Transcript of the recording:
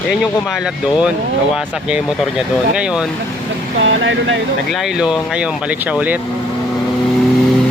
Yan yung kumalat doon. Nawasak niya yung motor niya doon. Ngayon, Nagpalaylo-laylo. naglaylo. Ngayon, balik siya ulit.